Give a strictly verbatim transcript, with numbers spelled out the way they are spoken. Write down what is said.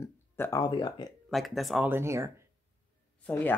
The, all the, like that's all in here. So yeah.